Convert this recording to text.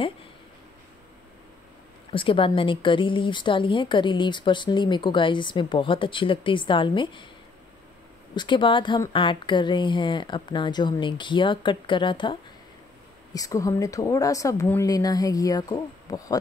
उसके बाद मैंने करी लीव्स डाली हैं। Curry leaves personally मेरे को गाइस इसमें बहुत अच्छी लगती है इस दाल में। उसके बाद हम ऐड कर रहे हैं अपना जो हमने घिया कट करा था, इसको हमने थोड़ा सा भून लेना है घिया को, बहुत।